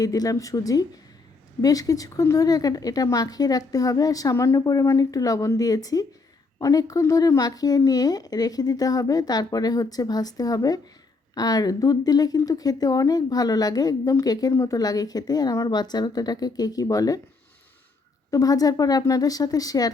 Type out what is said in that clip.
দিলাম সুজি। বেশ কিছুক্ষণ ধরে এটা মাখিয়ে রাখতে হবে। আর সামান্য পরিমাণ একটু লবণ দিয়েছি। অনেকক্ষণ ধরে মাখিয়ে নিয়ে রেখে দিতে হবে, তারপরে হচ্ছে ভাজতে হবে। আর দুধ দিলে কিন্তু খেতে অনেক ভালো লাগে, একদম কেকের মতো লাগে খেতে। আর আমার বাচ্চারা তো এটাকে কেকই বলে। তো ভাজার পরে আপনাদের সাথে শেয়ার।